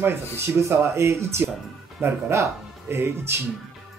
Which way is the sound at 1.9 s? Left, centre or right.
Right.